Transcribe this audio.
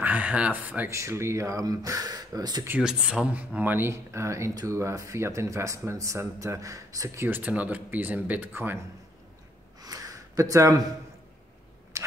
I have actually secured some money into fiat investments and secured another piece in Bitcoin. But